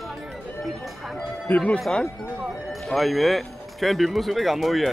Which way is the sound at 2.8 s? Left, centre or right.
Centre.